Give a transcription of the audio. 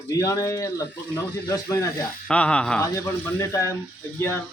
બિયારણે લગભગ 9થી 10 મહિના થયા. હા હા હા આજે પણ બંને ટાઈમ 11.